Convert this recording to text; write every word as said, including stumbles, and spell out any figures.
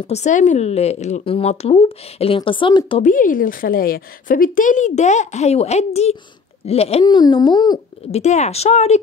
الانقسام المطلوب، الانقسام الطبيعي للخلايا، فبالتالي ده هيؤدي لأنه النمو بتاع شعرك.